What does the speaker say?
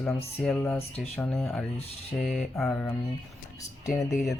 শিয়ালদা স্টেশনে আর এসে আর আমি ট্রেনের দিকে যেতে।